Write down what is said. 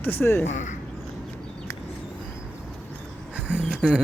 লাগতেছে।